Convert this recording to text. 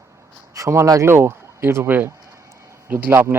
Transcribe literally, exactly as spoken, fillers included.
সময় লাগলেও ইউটিউবে যদি আপনি।